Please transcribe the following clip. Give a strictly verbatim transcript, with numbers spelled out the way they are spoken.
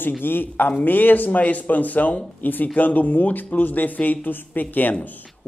Conseguir a mesma expansão e ficando múltiplos defeitos pequenos.